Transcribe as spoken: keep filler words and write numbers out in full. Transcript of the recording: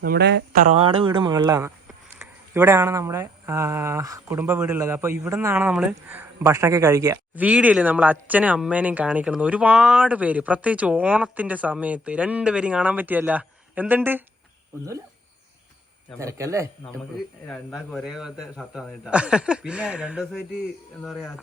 നമ്മുടെ തറവാട് വീട് മുകളിലാണ്. ഇവിടെയാണ് നമ്മുടെ ആ, കുടുംബ വീടുള്ളത്. അപ്പോൾ ഇവിടെ നിന്നാണ് നമ്മൾ ഭക്ഷണമൊക്കെ കഴിക്കുക. വീഡിയോയിൽ നമ്മൾ അച്ഛനെയും അമ്മേനെയും കാണിക്കണത് ഒരുപാട് പേര്, പ്രത്യേകിച്ച് ഓണത്തിന്റെ സമയത്ത് രണ്ടുപേരും കാണാൻ പറ്റിയല്ല. എന്തുണ്ട്? ഒന്നുമില്ല, തിരക്കല്ലേ. നമുക്ക് രണ്ടാൾക്കും ഒരേ പോലത്തെ ഷർട്ടാണ് കേട്ടാ. പിന്നെ രണ്ടു ദിവസമായിട്ട് എന്താ പറയാ.